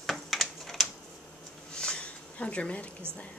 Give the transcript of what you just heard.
How dramatic is that?